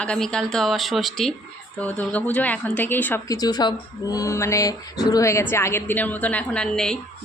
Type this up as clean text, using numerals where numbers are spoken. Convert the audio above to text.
আগামীকাল তো আবার ষষ্ঠী, তো দুর্গাপুজো এখন থেকেই সব কিছু সব মানে শুরু হয়ে গেছে, আগের দিনের মতন এখন আর নেই।